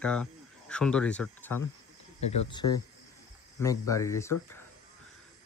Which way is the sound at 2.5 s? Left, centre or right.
Centre.